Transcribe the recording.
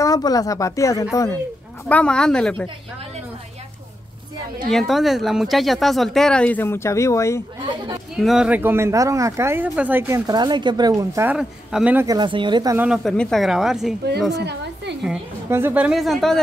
Vamos por las zapatillas entonces. Vamos, ándale pues. Y entonces la muchacha está soltera, dice mucha vivo ahí. Nos recomendaron acá, dice, pues hay que entrarle, hay que preguntar. A menos que la señorita no nos permita grabar, sí. ¿Podemos grabar, señor? Con su permiso entonces.